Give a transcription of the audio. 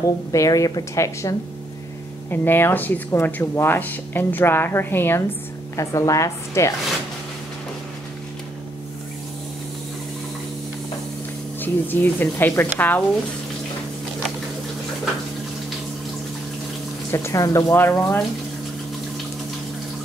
Barrier protection. And now she's going to wash and dry her hands as the last step. She's using paper towels to turn the water on.